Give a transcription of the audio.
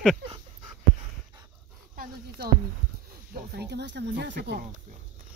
楽しそうに。ぎょうさんいてましたもんね、あそこ。